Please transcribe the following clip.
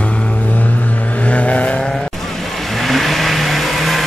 (no speech)